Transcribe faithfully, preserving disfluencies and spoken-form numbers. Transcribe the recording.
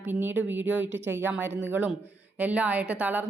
പിന്നീട് വീഡിയോ ഇട്ട് ചെയ്യാം. മരുന്നുകളും എല്ലാം ആയിട്ട് തളർന്നു.